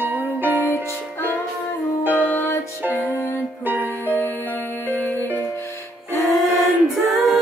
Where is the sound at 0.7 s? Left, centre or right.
Left.